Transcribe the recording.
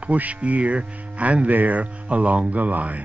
Push here and there along the line.